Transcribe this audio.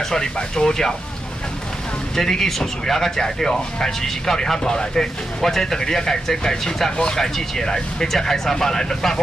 煞入来做好食。这你去试试也较食会著哦，但是是到伫汉堡内底，我这转去你遐家己煎，家己试炸，我家己试一下来，欲食开300来200。